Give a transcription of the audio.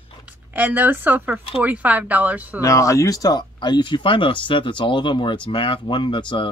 And those sold for $45 for the lot. Now, I used to, if you find a set that's all of them where it's math, one that's a